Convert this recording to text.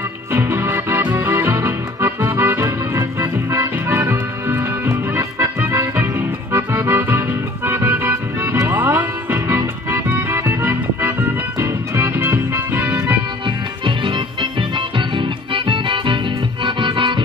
(no speech)